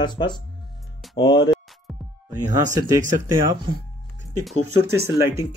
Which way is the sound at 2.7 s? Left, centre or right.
Centre.